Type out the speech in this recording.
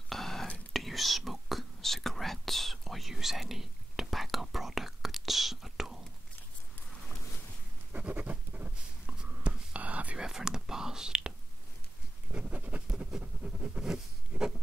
Uh, do you smoke cigarettes or use any tobacco products at all? Uh, have you ever in the past?